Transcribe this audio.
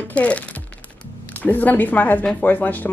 Kit. This is going to be for my husband for his lunch tomorrow.